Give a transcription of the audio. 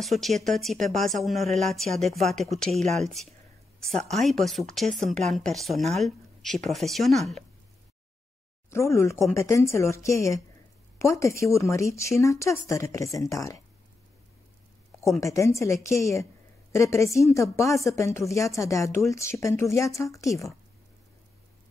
Societății pe baza unor relații adecvate cu ceilalți, să aibă succes în plan personal și profesional. Rolul competențelor cheie poate fi urmărit și în această reprezentare. Competențele cheie reprezintă bază pentru viața de adulți și pentru viața activă.